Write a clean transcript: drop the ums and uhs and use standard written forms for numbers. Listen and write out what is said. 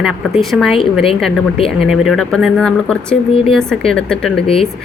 അങ്ങനെ അപ്രതീക്ഷിതമായി ഇവരെയും കണ്ടുമുട്ടി. അങ്ങനെ ഇവരോടൊപ്പം നിന്ന് നമ്മൾ കുറച്ച് വീഡിയോസൊക്കെ എടുത്തിട്ടുണ്ട് ഗെയ്സ്.